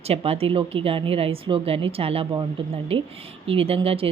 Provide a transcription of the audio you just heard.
చపాతీలోకి కానీ రైస్లో కానీ చాలా బాగుంటుందండి. ఈ విధంగా.